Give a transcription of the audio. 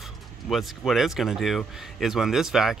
What it's going to do is when this vacuum